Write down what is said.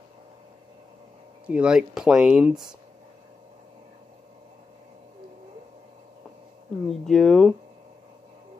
You like planes? You do?